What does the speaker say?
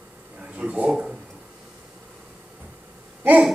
저기 뭐? 응!